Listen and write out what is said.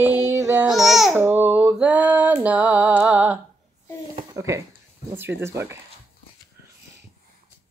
Vanna Covena. Okay, let's read this book.